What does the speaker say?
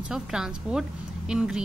Of transport in green.